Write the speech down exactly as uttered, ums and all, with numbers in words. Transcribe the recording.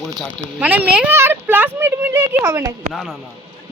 চারটে। মানে মেগা আর প্লাসমিড মিলিয়ে কি হবে নাকি? না না না।